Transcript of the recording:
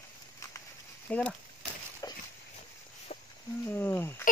Đi cái nào.